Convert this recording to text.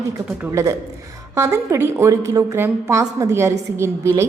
அறிவிக்கப்பட்டுள்ளது. அதன்படி 1 கிலோகிராம் பாஸ்மதி அரிசியின் விலை